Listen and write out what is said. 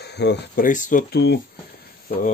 Pre istotu.